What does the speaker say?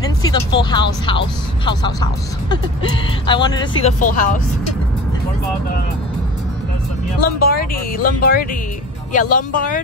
Didn't see the full house. I wanted to see the full house. What about the Lombardy. Yeah, Lombard.